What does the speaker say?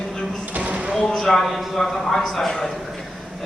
Duygusunun ne olacağı ile ilgili olarak aynı sayfadaydık.